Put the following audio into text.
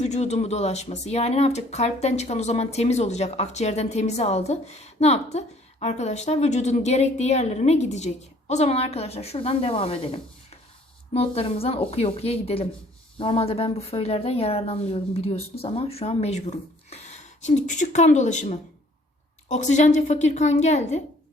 Vücudumu dolaşması. Yani ne yapacak? Kalpten çıkan o zaman temiz olacak. Akciğerden temizi aldı. Ne yaptı? Arkadaşlar, vücudun gerekli yerlerine gidecek. O zaman arkadaşlar, şuradan devam edelim. Notlarımızdan okuya okuya gidelim. Normalde ben bu föylerden yararlanmıyorum biliyorsunuz ama şu an mecburum. Şimdi küçük kan dolaşımı. Oksijence fakir kan geldi.